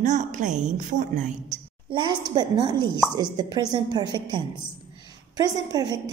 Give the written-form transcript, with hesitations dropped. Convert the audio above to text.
Not playing Fortnite. Last but not least is the present perfect tense. Present perfect.